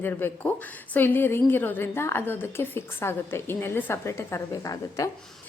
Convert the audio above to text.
ಇರಬೇಕು. ಸೊ ಇಲ್ಲಿ ರಿಂಗ್ ಇರೋದ್ರಿಂದ ಅದು ಅದಕ್ಕೆ ಫಿಕ್ಸ್ ಆಗುತ್ತೆ. ಇನ್ನೆಲ್ಲಿ ಸಪ್ರೇಟೇ ತರಬೇಕಾಗುತ್ತೆ.